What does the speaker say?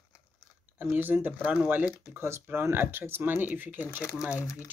I'm using the brown wallet because brown attracts money. If you can check my video.